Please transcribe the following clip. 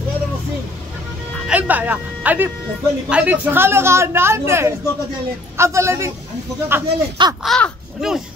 אין בעיה, אני צריכה לרעננה. אני רוצה לסגור את הדלת. אבל אני סוגר את הדלת. נו.